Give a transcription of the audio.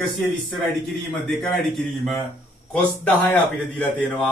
120 වැඩි කිරීම 2 වැඩි කිරීම cos 10 අපිට දීලා තියෙනවා.